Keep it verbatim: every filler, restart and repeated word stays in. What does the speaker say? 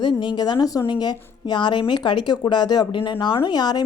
நீங்கள் தானே சொன்னீங்க யாரையுமே கடிக்கக்கூடாது அப்படின்னு, நானும் யாரையும்.